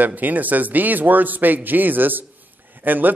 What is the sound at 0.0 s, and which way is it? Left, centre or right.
A man's voice, right.